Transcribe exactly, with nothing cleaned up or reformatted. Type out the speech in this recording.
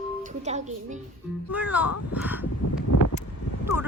도자기네. 몰라.